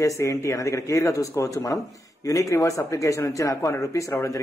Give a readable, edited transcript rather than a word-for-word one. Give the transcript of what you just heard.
ఏంటి అనేది ఇక్కడ క్లియర్ గా చూసుకోవచ్చు మనం. Unique rewards application నుంచి నాకు 100 రూపీస్ రావడం జరిగింది.